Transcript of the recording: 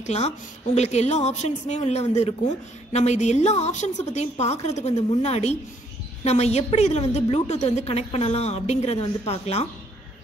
உங்களுக்கு எல்லா ஆப்ஷன்ஸுமே உள்ள வந்து இருக்கும். நம்ம இது எல்லா ஆப்ஷன்ஸை பற்றியும் பார்க்குறதுக்கு வந்து முன்னாடி நம்ம எப்படி இதில் வந்து ப்ளூடூத் வந்து கனெக்ட் பண்ணலாம் அப்படிங்கிறத வந்து பார்க்கலாம்.